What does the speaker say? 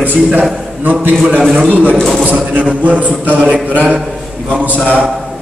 Progresista. No tengo la menor duda que vamos a tener un buen resultado electoral y vamos a